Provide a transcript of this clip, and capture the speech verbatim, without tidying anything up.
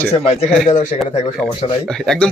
ভাই, যেখানে যাবো সেখানে থাকবো, সমস্যা নাই। একদম।